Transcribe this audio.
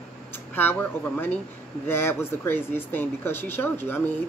Power over money, that was the craziest thing, because she showed you. I mean,